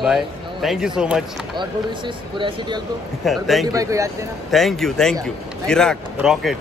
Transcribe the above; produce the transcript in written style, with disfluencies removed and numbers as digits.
Bye, thank you so much. और good wishes पूरे SCTL को और Thank you. भाई को याद देना. Thank you, thank you. Kirak rocket.